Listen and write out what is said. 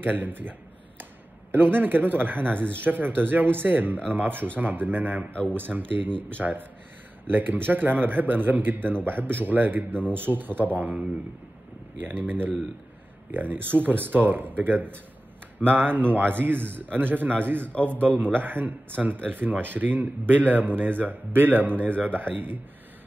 نتكلم فيها. الأغنية من كلماته والحان عزيز الشافعي وتوزيع وسام، أنا ما أعرفش وسام عبد المنعم أو وسام تاني مش عارف، لكن بشكل عام أنا بحب انغام جدا وبحب شغلها جدا وصوتها طبعا يعني من يعني سوبر ستار بجد. مع انه عزيز، أنا شايف ان عزيز أفضل ملحن سنة 2020 بلا منازع، بلا منازع، ده حقيقي.